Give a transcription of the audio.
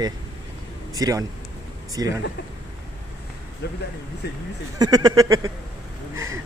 Okay. Siri on. Siri on. Dia budak ni bising, bising.